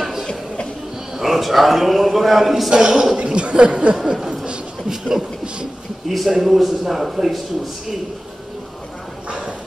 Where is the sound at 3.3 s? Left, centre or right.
Right.